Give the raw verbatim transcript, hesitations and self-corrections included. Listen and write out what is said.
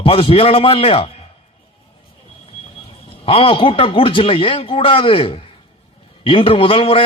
அப்ப அது சுயநலமா இல்லையா? ஆமா, கூட்டம் கூடுச்சு இல்ல, ஏன் கூடாது? இன்று முதல் முறை.